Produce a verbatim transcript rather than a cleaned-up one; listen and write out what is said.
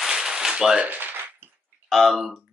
But um,